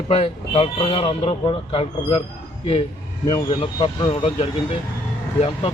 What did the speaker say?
పై collector గారు అందరూ కూడా కలెక్టర్ గారికి మేము వినతిపత్రం ఇవ్వడం జరిగింది. ఎంత.